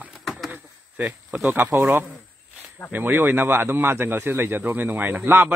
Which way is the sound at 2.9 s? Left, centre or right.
Right.